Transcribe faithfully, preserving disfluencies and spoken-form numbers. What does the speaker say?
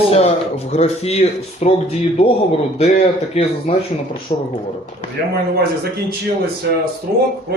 В графі строк дії договору, де таке зазначено, про що ви говорите. Я маю на увазі, закінчилися строк.